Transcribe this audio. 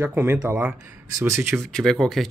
Já comenta lá se você tiver qualquer